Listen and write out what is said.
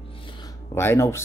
Vai na opção.